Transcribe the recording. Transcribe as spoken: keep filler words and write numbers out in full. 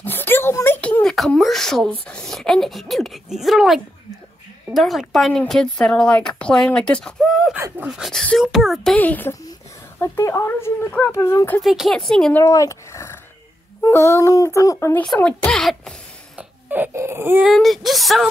Still making the commercials. And dude, they're like, they're like finding kids that are like playing like this, super fake. Like they auto-tune the crap out of them because they can't sing, and they're like, um, and they sound like that. And it just sounds.